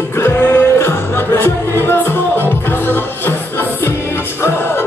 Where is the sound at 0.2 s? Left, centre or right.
Left.